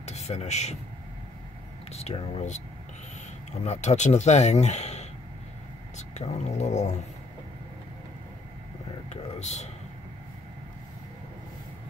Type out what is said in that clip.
To finish. Steering wheel's, I'm not touching a thing. It's going a little, there it goes.